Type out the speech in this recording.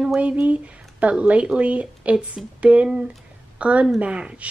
Wavy, but lately it's been unmatched.